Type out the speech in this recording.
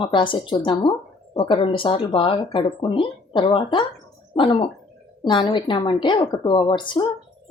Process చూద్దాము. ఒక 2 సార్లు బాగా కడుక్కుని తర్వాత మనము నానబెట్టినామంటే ఒక 2 అవర్స్.